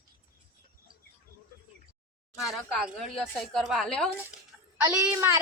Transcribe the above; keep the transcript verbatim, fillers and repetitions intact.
મારા કાગળિયો સહી કરવા આલ્યો ને. અલી મારે.